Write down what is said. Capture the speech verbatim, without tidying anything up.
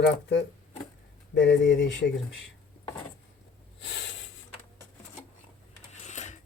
Bıraktı. Belediyede işe girmiş.